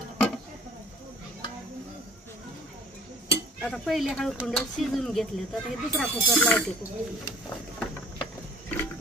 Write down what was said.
आता पहिले हळकुंड शिजून घेतले, तर हे दुसरा कुकर लावते. कुकर.